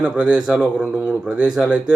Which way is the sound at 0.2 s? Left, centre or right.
Centre.